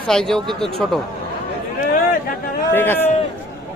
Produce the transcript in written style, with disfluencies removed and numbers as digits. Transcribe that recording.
সাইজেও কিন্তু ছোট। ঠিক আছে।